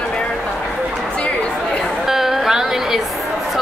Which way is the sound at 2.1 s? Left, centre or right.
Centre.